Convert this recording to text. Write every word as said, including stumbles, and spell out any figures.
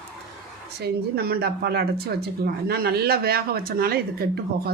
செஞ்சு நம்ம டப்பாவில் அடைச்சி வச்சுக்கலாம். ஏன்னா நல்லா வேக வச்சனால இது கெட்டு போகாது.